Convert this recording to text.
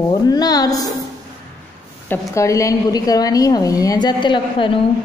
Nurse. ટપકાવાળી line પૂરી કરવાની. હવે અહીંયા જાતે લખવાનું.